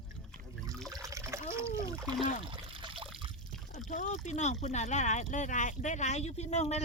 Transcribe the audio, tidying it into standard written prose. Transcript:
โอ้พี่น้อง โอ้โธ่พี่น้องคุณน่ะหลายหลายหลายได้หลายอยู่พี่น้องได้